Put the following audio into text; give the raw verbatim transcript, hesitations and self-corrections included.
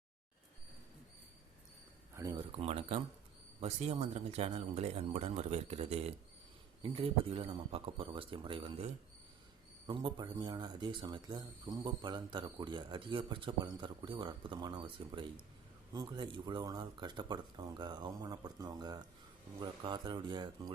அனைவருக்கும் வணக்கம். வசிய மந்திரங்கள் சேனல் உங்களை அன்புடன் வரவேற்கிறது. இன்றைய பதிவில் நம்ம பார்க்க போகிற வசிய முறை வந்து ரொம்ப பழமையான, அதே சமயத்தில் ரொம்ப பலன் தரக்கூடிய, அதிகபட்ச பலன் தரக்கூடிய ஒரு அற்புதமான வசிய முறை. உங்களை இவ்வளவு நாள் கஷ்டப்படுத்தினவங்க, அவமானப்படுத்தினவங்க, உங்களை காதலுடைய உங்கள்.